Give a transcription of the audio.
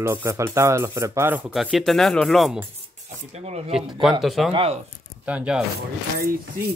Lo que faltaba de los preparos, porque aquí tenés los lomos. Aquí tengo los lomos. ¿Cuántos son? Sacados. Están ya. Ahorita hay 5.